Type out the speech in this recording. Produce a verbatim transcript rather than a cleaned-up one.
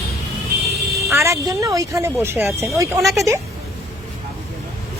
আর একজন না ওইখানে বসে আছেন, ওই ওনাকে দে।